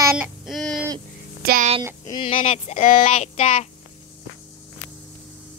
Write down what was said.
10 minutes later.